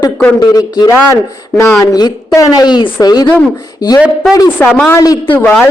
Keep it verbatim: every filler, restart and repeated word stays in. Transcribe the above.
கொண்டிருக்கிறான். நான் இத்தனை செய்தும் எப்படி சமாளித்து வாழ்.